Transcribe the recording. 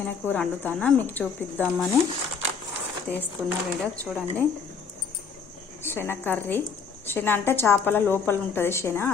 కూర వండుతాను, మీకు చూపిద్దామని తీస్తున్న వీడియో చూడండి. శన కర్రీ. శన అంటే చేపల లోపల ఉంటుంది శన.